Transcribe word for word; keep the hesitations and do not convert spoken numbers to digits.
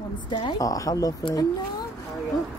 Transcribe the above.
Day. Oh, how lovely. I know.